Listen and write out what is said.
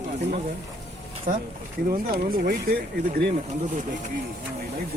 இல்லை சார், இது வந்து அது வந்து ஒயிட்டு, இது க்ரீன். அந்த லைட்.